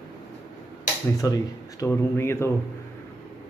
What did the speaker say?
नहीं sorry, store room नहीं है तो।